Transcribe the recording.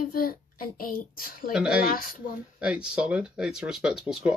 Give it an 8, like the last one. 8 solid. 8's a respectable score.